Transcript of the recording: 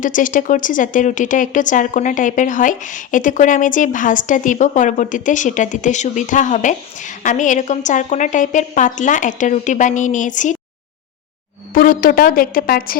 চেষ্টা করছি যাতে রুটিটা একটু চারকোনা টাইপের হয়, এতে করে আমি যে ভাঁজটা দিব পরবর্তীতে সেটা দিতে সুবিধা হবে। আমি এরকম চারকোনা টাইপের পাতলা একটা রুটি বানিয়ে নিয়েছি। পুরুত্বটাও দেখতে পাচ্ছেন।